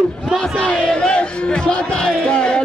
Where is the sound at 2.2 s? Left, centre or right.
Left.